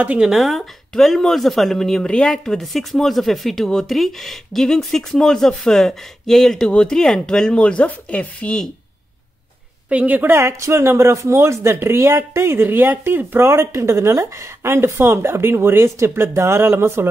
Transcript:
பார்த்தீங்கன்னா 12 moles of aluminium react with 6 moles of Fe2O3 giving 6 moles of Al2O3 and 12 moles of Fe. இப்போ இங்கே கூட actual number of moles that react, இது react, இது ப்ராடக்ட்ன்றதுனால and formed அப்படின்னு ஒரே ஸ்டெப்பில் தாராளமாக சொல்லலாம்.